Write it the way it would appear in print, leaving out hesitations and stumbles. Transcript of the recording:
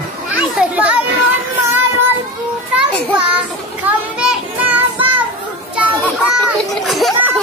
Maron, maron bu kangba, khambek na ba bu changba.